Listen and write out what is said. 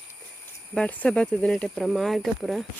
ಬರ್ಸ ಬತ್ತದ ನೆಟೆ ಪೂರ ಮಾರ್ಗ ಪೂರ.